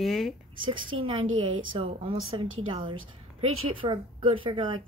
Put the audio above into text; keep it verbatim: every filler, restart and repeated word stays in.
sixteen ninety-eight, so almost seventeen dollars. Pretty cheap for a good figure like